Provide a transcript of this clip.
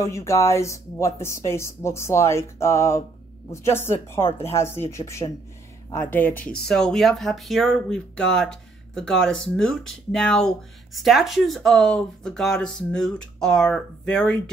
You guys what the space looks like with just the part that has the Egyptian deities. So we have up here, we've got the goddess Mut. Now, statues of the goddess Mut are very